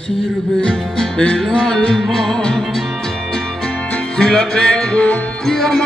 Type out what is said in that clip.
Sirve el alma si la tengo que amar.